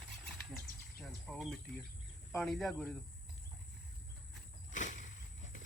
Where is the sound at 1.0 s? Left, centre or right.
Centre.